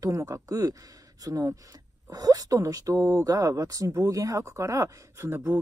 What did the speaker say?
ともかく、その、ホストの人が私に暴言吐くから、そんな暴